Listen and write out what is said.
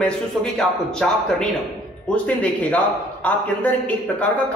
महसूस होगी कि आपको जॉब करनी ना, उस दिन देखिएगा आपके अंदर एक प्रकार का।